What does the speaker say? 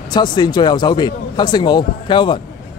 7線最右手邊，黑色帽 Kelvin。